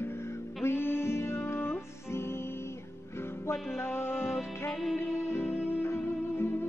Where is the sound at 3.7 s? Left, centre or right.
Left.